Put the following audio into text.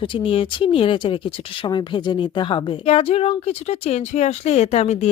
কুচি নিয়েছি, নেড়ে চেড়ে কিছুটা সময় ভেজে নিতে হবে। পেঁয়াজের রং কিছুটা চেঞ্জ হয়ে আসলে এতে আমি দিয়ে